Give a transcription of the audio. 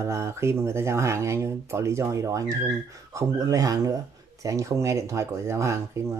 Là khi mà người ta giao hàng anh có lý do gì đó anh không muốn lấy hàng nữa thì anh không nghe điện thoại của giao hàng. Khi mà.